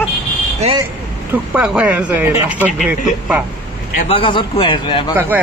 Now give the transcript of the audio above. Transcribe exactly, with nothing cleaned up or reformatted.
এই থুকপা খুৱাই আছে, এই লাষ্টত গৈ থুকপা। এবাকাছত খুৱাই আছো। তাকো।